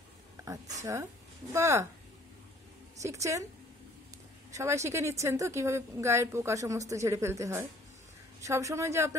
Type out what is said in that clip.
আচ্ছা, বাহ, শিখছেন সবাই, শিখে নিচ্ছেন তো কিভাবে গায়ের পোকা সমস্ত ঝেড়ে ফেলতে হয়। সব সময় যে আপনার।